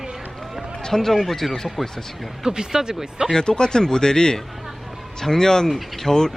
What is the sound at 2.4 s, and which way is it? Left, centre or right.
Speech, right.